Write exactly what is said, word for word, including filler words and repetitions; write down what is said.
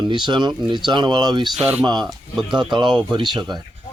નીચાણ નીચાણવાળા વિસ્તારમાં બધા તળાવો ભરી શકાય.